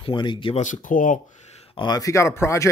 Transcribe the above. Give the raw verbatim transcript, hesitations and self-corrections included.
two zero. Give us a call. Uh, if you got a project,